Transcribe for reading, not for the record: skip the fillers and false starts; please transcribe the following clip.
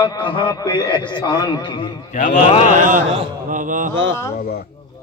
कहाँ पे एहसान किए। क्या बात है। वाह वाह।